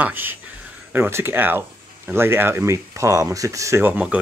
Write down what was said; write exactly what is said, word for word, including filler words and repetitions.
Mush. Anyway, I took it out and laid it out in my palm. I said to Sue, oh my God,